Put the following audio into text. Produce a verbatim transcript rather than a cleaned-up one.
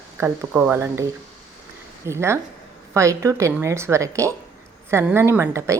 కలుపుకోవాలండి. ఇలా five to ten minutes వరకే సన్నని మంటపై.